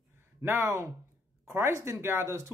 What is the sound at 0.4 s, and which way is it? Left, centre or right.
Speech, right.